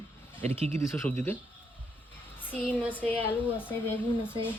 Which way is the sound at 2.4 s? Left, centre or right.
Centre.